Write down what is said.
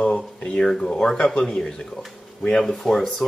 A year ago, or a couple of years ago. We have the Four of Swords.